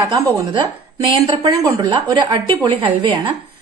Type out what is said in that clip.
ഉണ്ടാക്കാൻ പോകുന്നത് നേന്ത്രപ്പഴം കൊണ്ടുള്ള ഒരു അടിപൊളി ഹൽവയാണ്.